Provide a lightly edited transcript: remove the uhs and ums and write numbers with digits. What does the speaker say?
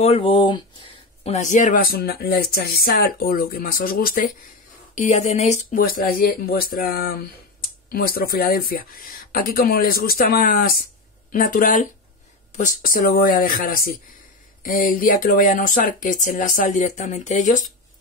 Polvo, unas hierbas, le echáis sal o lo que más os guste y ya tenéis vuestro Philadelphia. Aquí, como les gusta más natural, pues se lo voy a dejar así. El día que lo vayan a usar, que echen la sal directamente ellos.